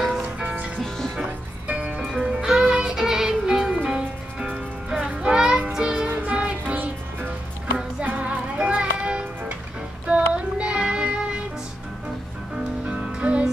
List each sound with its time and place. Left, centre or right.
0.4 s music: right
0.7 s music: centre
1.7 s music: right
8.3 s music: right
10.0 s child singing: right
12.8 s music: right